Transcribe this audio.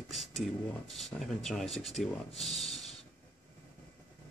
60 watts. I haven't tried 60 watts.